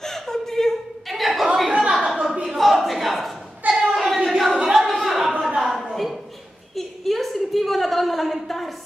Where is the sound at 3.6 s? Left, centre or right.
Right.